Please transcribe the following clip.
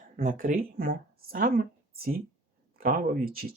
Накриємо саме ці кавові.